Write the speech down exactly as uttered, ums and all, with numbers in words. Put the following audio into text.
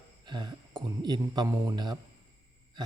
ขุนอินประมูลนะครับ